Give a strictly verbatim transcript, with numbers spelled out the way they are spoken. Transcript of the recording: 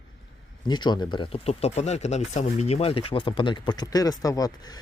Нічого не бере. Тобто та панелька навіть саме мінімальна, якщо у вас там панелька по чотириста ват,